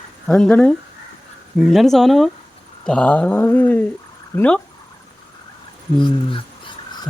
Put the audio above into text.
അതെന്താണ്? എന്താണ് സാധനം? താറാവ്. ഇന്നോ?